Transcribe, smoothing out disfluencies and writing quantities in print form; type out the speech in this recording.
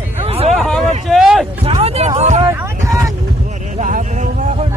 આવે છે.